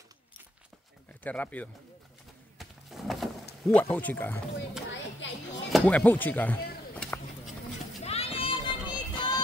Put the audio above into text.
Este rápido. Huepuchica. Huepuchica.